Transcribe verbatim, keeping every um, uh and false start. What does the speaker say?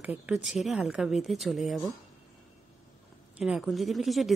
একটু ছেড়ে হালকা বেঁধে চলে যাবো। এখন যদি আমি কিছু।